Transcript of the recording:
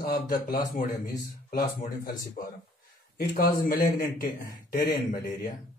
Of the Plasmodium is Plasmodium falciparum. It causes malignant tertian malaria.